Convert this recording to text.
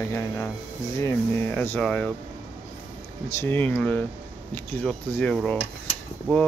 Ekan, зимний, ajoyib. Ichi yengli, 230 yevro. Bu.